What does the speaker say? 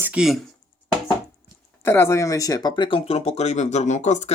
Teraz zajmiemy się papryką, którą pokroimy w drobną kostkę.